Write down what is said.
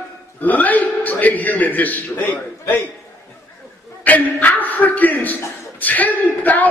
Late in human history. Late. And Africans 10,000.